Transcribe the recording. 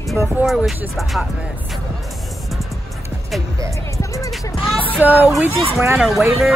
Before it was just a hot mess. I'll tell you that. So we just ran out of waivers.